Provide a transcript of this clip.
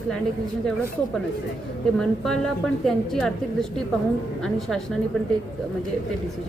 Land acquisition एवढं सोपं नसते. ते मनपाला पण त्यांची आर्थिक दृष्टी पाहून आणि शासनाने पण ते म्हणजे ते डिसिजन.